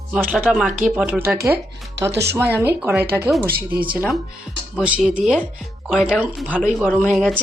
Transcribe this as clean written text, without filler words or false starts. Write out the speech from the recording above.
মশলাটা মাখিয়ে পটলটাকে তত সময় আমি কড়াইটাকেও বসিয়ে দিয়েছিলাম। বসিয়ে দিয়ে কড়াইটা ভালোই গরম হয়ে গেছে।